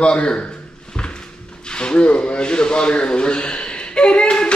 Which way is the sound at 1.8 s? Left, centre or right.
Left.